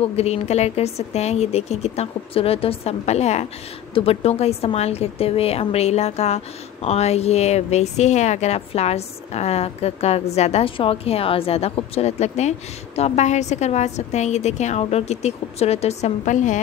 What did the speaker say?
वो green colour कर सकते हैं। ये देखें कितना खूबसूरत और सिंपल है, दुपट्टों का इस्तेमाल करते हुए अम्ब्रेला का। और ये वैसे है, अगर आप फ्लावर्स का ज़्यादा शौक़ है और ज़्यादा खूबसूरत लगते हैं तो आप बाहर से करवा सकते हैं। ये देखें आउटडोर कितनी खूबसूरत और सिंपल है।